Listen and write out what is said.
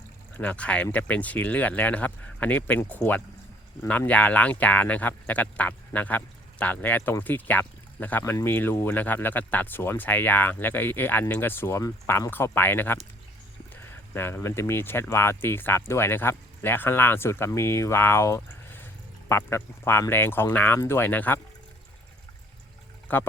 นะไข่มันจะเป็นชีเลือดแล้วนะครับ อันนี้เป็นขวด น้ำยาล้างจานนะครับ แล้วก็ตัดนะครับ ตัดแล้วตรงที่จับนะครับ มันมีรูนะครับ แล้วก็ตัดสวมสายยาง แล้วก็อีกอันหนึงก็สวมปั๊มเข้าไปนะครับ นะมันจะมีเช็ดวาล์วตีกลับด้วยนะครับ และข้างล่างสุดก็มีวาล์ว ปรับความแรงของน้ำด้วยนะครับ ก็